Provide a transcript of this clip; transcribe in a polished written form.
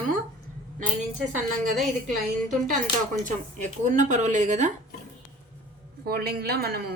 9 inches అన్నాం కదా, ఇది ఎంత ఉంటే అంత కొంచెం ఎక్కువ ఉన్నా పర్వాలేదు కదా. ఫోల్డింగ్లో మనము.